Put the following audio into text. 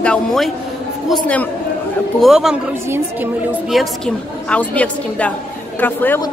Долмой, вкусным пловом грузинским или узбекским, узбекским, да. Кафе вот.